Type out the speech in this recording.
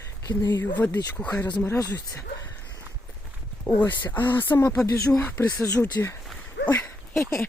Кину її в водичку, хай розморажується. Ось, а сама побіжу, присажу ті. Ой, хе-хе.